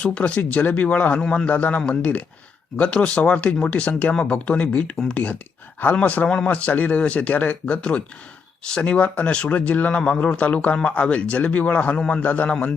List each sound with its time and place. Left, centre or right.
0.0 s speech: left
1.2 s a man's voice: centre
1.5 s a man's voice: left
12.2 s speech: left